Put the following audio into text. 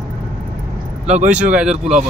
ल गइसक्यो गाइजहरू पुल अब।